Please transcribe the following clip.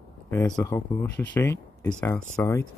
There's a hopper washing machine. It's outside.